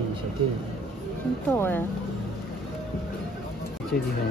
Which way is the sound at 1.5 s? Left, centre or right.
Centre.